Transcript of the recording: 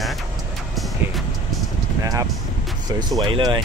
นะ โอเค นะครับ สวยๆเลย